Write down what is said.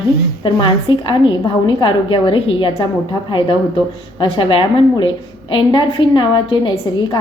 तर मानसिक आणि भावनिक आरोग्यावरही याचा मोठा फायदा होतो. अशा व्यायामांमुळे एंडॉर्फिन नावाचे नैसर्गिक.